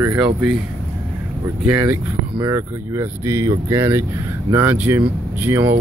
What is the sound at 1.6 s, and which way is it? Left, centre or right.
Speech, centre.